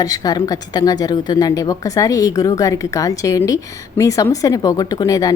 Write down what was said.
పరిష్కారం ఖచ్చితంగా జరుగుతుందండి. ఒక్కసారి ఈ గురువు గారికి కాల్ చేయండి. మీ సమస్యని పోగొట్టుకునేదానికి.